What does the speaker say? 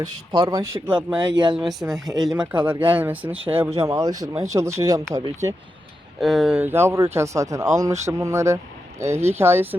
Parmak şıklatmaya gelmesini, elime kadar gelmesini şey yapacağım, alıştırmaya çalışacağım tabii ki. Yavruyken zaten almıştım bunları. Hikayesi.